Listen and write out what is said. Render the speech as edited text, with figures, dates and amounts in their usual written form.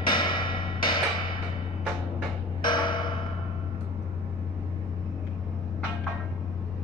(no speech)